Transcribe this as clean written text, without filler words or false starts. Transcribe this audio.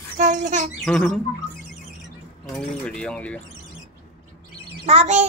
उंगली बड़ी उंगली। बाबे।